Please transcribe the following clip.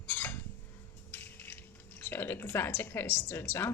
Şöyle güzelce karıştıracağım.